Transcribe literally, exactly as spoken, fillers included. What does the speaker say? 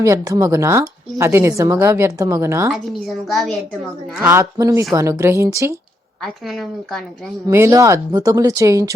వ్యర్థమగునా? అది నిజముగా వ్యర్థమగునా? అది నిజముగా వ్యర్థమగునా? ఆత్మను మీకు అనుగ్రహించి ఆత్మను మీకు అనుగ్రహించి మీలో అద్భుతములు చేయించు.